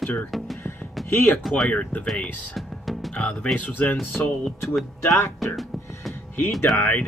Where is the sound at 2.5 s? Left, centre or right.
Centre.